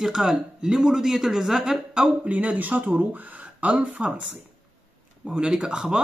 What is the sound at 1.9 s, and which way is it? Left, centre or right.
Speech, right.